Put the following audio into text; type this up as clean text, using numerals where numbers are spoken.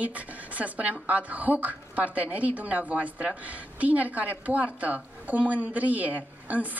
Să spunem, ad hoc partenerii dumneavoastră, tineri care poartă cu mândrie în